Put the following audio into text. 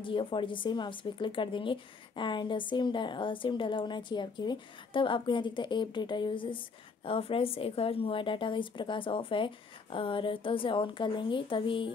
Jio 4G SIM, आप इस पर क्लिक कर देंगे एंड सिम डला होना चाहिए आपके में। तब आपको यहाँ दिखता है app data uses. और फ्रेंड्स एक और मोबाइल डाटा का इस प्रकार से ऑफ है और तो उसे ऑन कर लेंगे तभी।